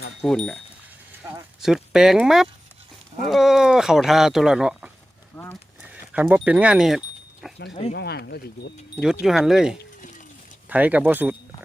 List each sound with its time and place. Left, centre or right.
0.2 s speech: centre
5.8 s speech: centre
7.4 s a sound: centre
7.9 s speech: left
9.2 s speech: centre